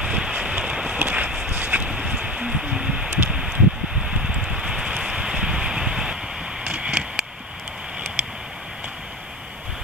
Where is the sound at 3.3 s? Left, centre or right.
Centre.